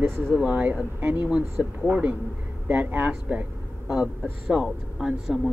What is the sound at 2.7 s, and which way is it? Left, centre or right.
Speech, right.